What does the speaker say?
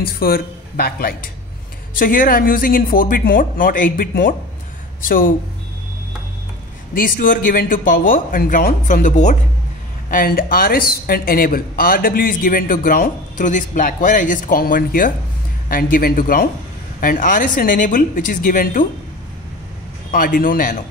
For backlight. So here I am using in 4-bit mode, not 8-bit mode. So these two are given to power and ground from the board, and RS and enable. RW is given to ground through this black wire. I just common here and given to ground, and RS and enable, which is given to Arduino Nano.